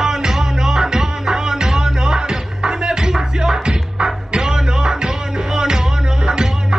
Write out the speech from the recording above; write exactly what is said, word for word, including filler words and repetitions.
No, no, no, no, no, no, no, no. Y me funcionó. No, no, no, no, no, no, no, no.